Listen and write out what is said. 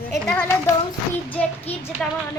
এটা হলো দম speed jet kit, যেটা আমার অনেক।